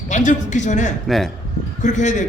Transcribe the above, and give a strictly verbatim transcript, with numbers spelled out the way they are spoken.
완전 굳기 전에 네. 그렇게 해야 돼.